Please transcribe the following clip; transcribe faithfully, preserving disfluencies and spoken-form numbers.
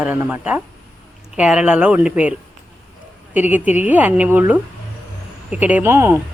అన్నమాట. కేరళలో ఉండిపోయారు. తిరిగి తిరిగి అన్ని ఊళ్ళు. ఇక్కడేమో.